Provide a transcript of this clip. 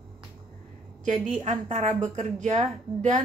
Jadi antara bekerja dan